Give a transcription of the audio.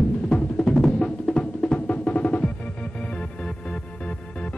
(no speech)